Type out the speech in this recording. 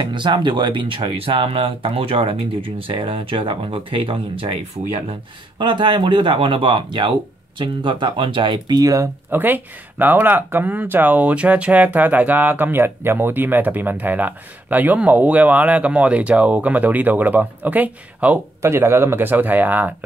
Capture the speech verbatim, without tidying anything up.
乘三調過去變除三啦，等號左右兩邊調轉寫啦，最後答案個 K 當然就係負一啦。好啦，睇下有冇呢個答案啦噃，有，正確答案就係 B 啦。OK，嗱好啦，咁就 check 一 check 睇下大家今日有冇啲咩特別問題啦。嗱，如果冇嘅話咧，咁我哋就今日到呢度噶啦噃。OK，好多謝大家今日嘅收睇啊！